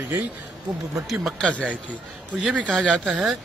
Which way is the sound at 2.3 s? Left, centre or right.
Centre.